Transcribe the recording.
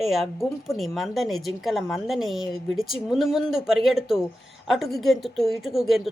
ఆ గుంపుని, మందని, జింకల మందని విడిచి ముందు ముందు పరిగెడుతూ అటుకు గెంతుతూ ఇటుకు గెంతుతూ.